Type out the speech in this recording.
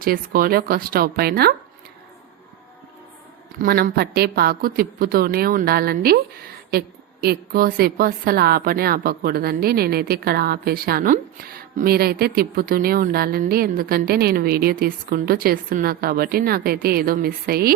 చేసుకోవాలి. ఒక స్టవ్ పైన మనం పట్టే పాకు తిప్పుతూనే ఉండాలండి. ఎక్కువసేపు అస్సలు ఆపనే ఆపకూడదండి. నేనైతే ఇక్కడ ఆపేశాను. మీరైతే తిప్పుతూనే ఉండాలండి. ఎందుకంటే నేను వీడియో తీసుకుంటూ చేస్తున్నా కాబట్టి నాకైతే ఏదో మిస్ అయ్యి.